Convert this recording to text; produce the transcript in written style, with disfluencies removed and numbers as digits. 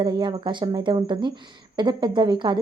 అయ్యే అవకాశం అయితే ఉంటుంది. పెద్ద పెద్దవి కాదు.